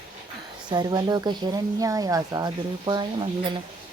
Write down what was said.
సర్వలోక శరణ్యాయ సాధురూపాయ మంగళం.